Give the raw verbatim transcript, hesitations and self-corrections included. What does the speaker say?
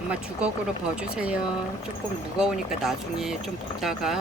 엄마 주걱으로 퍼주세요. 조금 무거우니까 나중에 좀 보다가.